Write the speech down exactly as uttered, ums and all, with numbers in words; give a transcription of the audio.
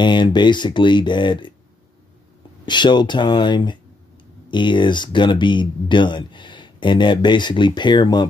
And basically that Showtime is gonna be done, and that basically Paramount.